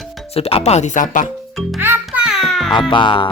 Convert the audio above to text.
솔비 아빠 어디 있어, 아빠? 아빠. 아빠.